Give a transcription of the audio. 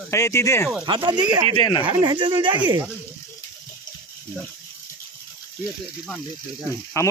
ए, ती दे. हातात दे की. ती दे ना. अरे, ह्याच्याजवळ द्या की. अमोल.